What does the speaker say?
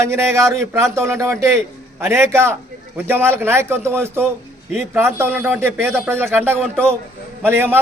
ఆంజనేయ గారు ఈ ప్రాంతంలో ఉన్నటువంటి అనేక ఉద్యమాలకు నాయకత్వం వహిస్తూ ఈ ప్రాంతంలో ఉన్నటువంటి పేద ప్రజలకు అండగా ఉంటూ మళ్ళీ.